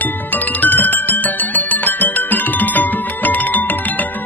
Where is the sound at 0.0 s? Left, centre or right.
Left.